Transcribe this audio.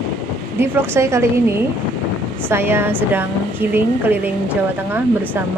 Di vlog saya kali ini, saya sedang healing keliling Jawa Tengah bersama.